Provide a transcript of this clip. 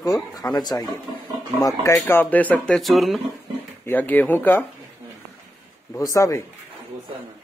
को खाना चाहिए। मक्का का आप दे सकते हैं चूर्ण या गेहूं का भूसा भी।